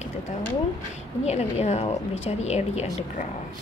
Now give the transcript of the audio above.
Kita tahu ini adalah awak boleh cari area under graph.